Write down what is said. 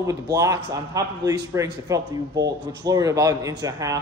With the blocks on top of the leaf springs to fill up the U-bolts, which lowered about an inch and a half.